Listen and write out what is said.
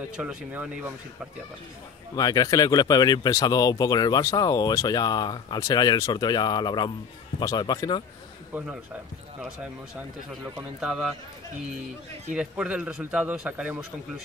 Cholo Simeone y vamos a ir partido a partido. Vale, ¿crees que el Hércules puede venir pensando un poco en el Barça o eso ya, al ser ayer el sorteo, ya lo habrán pasado de página? Pues no lo sabemos, no lo sabemos, antes os lo comentaba y después del resultado sacaremos conclusiones.